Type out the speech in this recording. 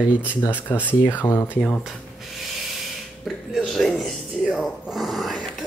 Видите, доска съехала, вот я вот приближение сделал. Это.